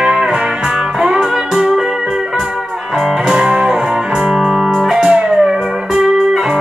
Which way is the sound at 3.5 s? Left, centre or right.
Right.